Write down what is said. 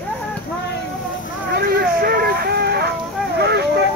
What are you shooting for?